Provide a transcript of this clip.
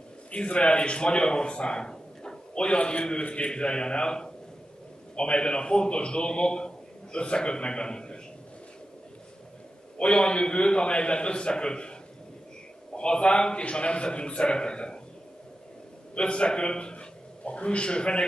Izrael és Magyarország olyan jövőt képzeljen el, amelyben a fontos dolgok összekötnek bennünket. Olyan jövőt, amelyben összeköt a hazánk és a nemzetünk szeretete. Összeköt a külső fenyegetések.